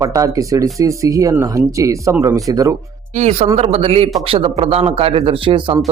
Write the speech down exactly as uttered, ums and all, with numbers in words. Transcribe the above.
ಪಟಾಕಿ ಸಿಡಿಸಿ ಸಿಹಿಯನ್ನು ಹಂಚಿ ಸಂಭ್ರಮಿಸಿದರು. ಈ ಸಂದರ್ಭದಲ್ಲಿ ಪಕ್ಷದ ಪ್ರಧಾನ ಕಾರ್ಯದರ್ಶಿ ಸಂತೋಷ್.